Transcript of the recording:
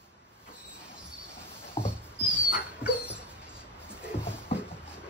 (no speech)